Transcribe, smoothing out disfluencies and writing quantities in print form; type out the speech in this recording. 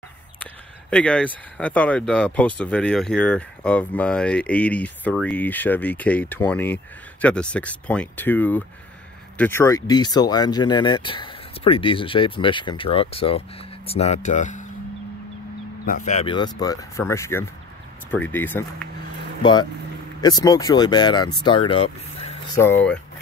Hey guys, I thought I'd post a video here of my 83 Chevy K20. It's got the 6.2 Detroit diesel engine in it. It's pretty decent shape. It's a Michigan truck, so it's not fabulous, but for Michigan, it's pretty decent. But it smokes really bad on startup, so